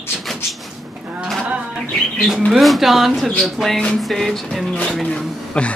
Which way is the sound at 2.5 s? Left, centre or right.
Centre.